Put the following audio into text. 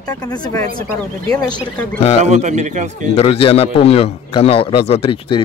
Так и называется порода. Белая широкогрудая. Там вот американские. Друзья, напомню, канал раз, два, три, четыре.